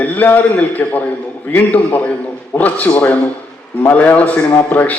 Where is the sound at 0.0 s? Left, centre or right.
Left.